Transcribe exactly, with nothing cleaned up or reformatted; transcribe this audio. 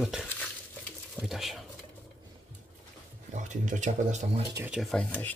Uite așa. Ia uite, dintr-o ceapă de asta mare, ceea ce e fain aici.